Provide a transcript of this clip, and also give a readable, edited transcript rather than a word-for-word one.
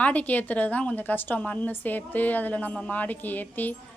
மாடிக்கு ஏற்றுறது தான் கொஞ்சம் கஷ்டம். மண் சேர்த்து அதில் நம்ம மாடிக்கு ஏற்றி.